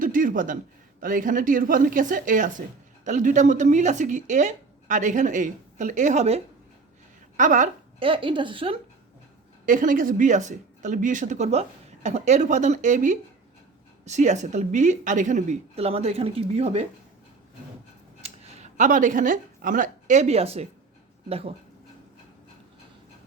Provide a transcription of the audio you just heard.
টির উপাদান। তাহলে এখানে টি এর উপাদান কি আছে? এ আছে। তাহলে দুইটার মধ্যে মিল আছে কি? এ আর এখানে এ, তাহলে এ হবে। আবার এ ইন্টারসেকশন এখানে কি আছে? বি আছে, তাহলে বি এর সাথে করবো। এখন এর উপাদান A B C আছে, তাহলে বি আর এখানে বি, তাহলে আমাদের এখানে কি বি হবে। আবার এখানে আমরা এ বি আছে, দেখো।